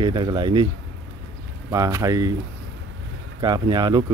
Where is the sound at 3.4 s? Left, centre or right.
Centre.